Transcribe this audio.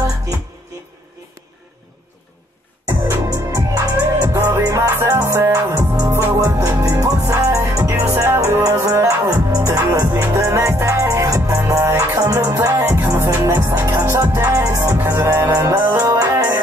Gonna be myself forever. Fuck what the people say. You said we was forever, then left me the next day. And I ain't come to play. Coming for next, I count your days, 'cause it ain't another way.